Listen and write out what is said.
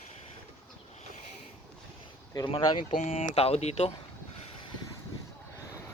Pero marami pong tao dito.